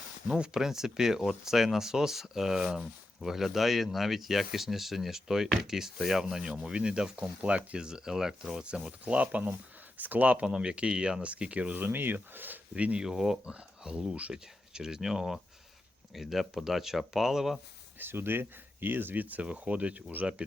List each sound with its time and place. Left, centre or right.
0.3 s speech: centre
8.6 s speech: right
10.4 s speech: centre
11.8 s speech: right
12.7 s speech: right
13.0 s speech: centre
13.4 s speech: centre
18.0 s speech: right